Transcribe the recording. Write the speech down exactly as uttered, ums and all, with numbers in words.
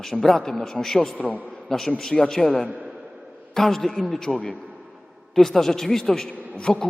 Naszym bratem, naszą siostrą, naszym przyjacielem. Każdy inny człowiek. To jest ta rzeczywistość wokół.